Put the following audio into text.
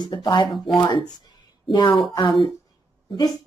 The Five of Wands. Now, this